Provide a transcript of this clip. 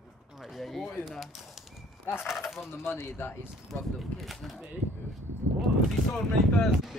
Alright, yeah, you can. That's from the money that he's robbed little kids, isn't it? What? Has he sold many pairs?